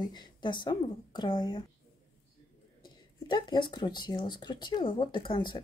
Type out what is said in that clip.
До самого края. Итак, я скрутила вот до конца.